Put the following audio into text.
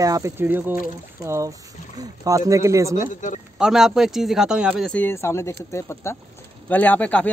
यहाँ पे चिड़ियों को फांसने के लिए इसमें। और मैं आपको एक चीज़ दिखाता हूँ यहाँ पे, जैसे ये सामने देख सकते हैं पत्ता, पहले यहाँ पे काफ़ी।